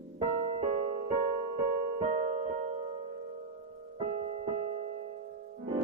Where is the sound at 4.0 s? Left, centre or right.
Centre.